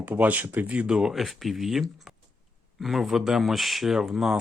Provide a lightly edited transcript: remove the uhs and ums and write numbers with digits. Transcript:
Побачити відео FPV. Ми введемо ще в нас.